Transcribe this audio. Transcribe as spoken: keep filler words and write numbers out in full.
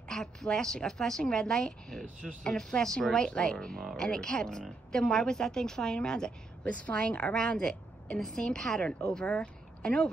Had flashing a flashing red light Yeah, it's just and a flashing white light, and it kept. Planet. Then why was that thing flying around it? Was flying around it in the same pattern over and over.